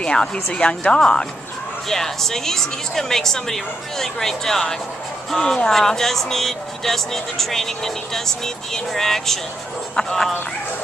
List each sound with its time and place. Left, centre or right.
0.0 s speech: centre
1.9 s speech: centre